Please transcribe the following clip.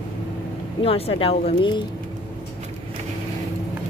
ยอดสะเดาก็มี